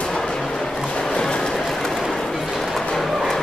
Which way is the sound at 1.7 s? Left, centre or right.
Centre.